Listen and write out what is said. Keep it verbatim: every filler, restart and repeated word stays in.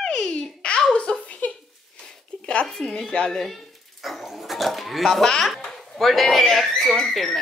Hi! Au, Sophie! Die kratzen mich alle. Papa, wollte eine Reaktion filmen.